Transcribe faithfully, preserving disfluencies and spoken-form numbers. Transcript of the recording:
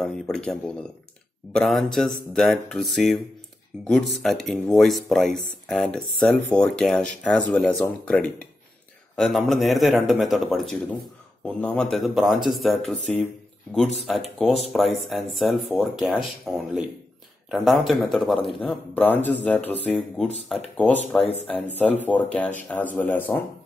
ഇനി പഠിക്കാൻ പോകുന്നത്. Branches that receive goods at invoice price and sell for cash as well as on credit. അതായത് നമ്മൾ നേരത്തെ രണ്ട് മെത്തേഡ് പഠിച്ചിരുന്നു. ഒന്നാമത്തേത് branches that receive goods at cost price and sell for cash only. രണ്ടാമത്തെ method പറഞ്ഞിരുന്നത് branches that receive goods at cost price and sell for cash as well as on.